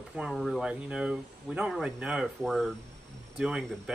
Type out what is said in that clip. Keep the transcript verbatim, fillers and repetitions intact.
Point where we're like, you know, we don't really know if we're doing the best.